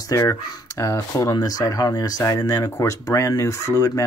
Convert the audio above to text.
There, cold on this side, hot on the other side, and then of course brand new Fluidmaster.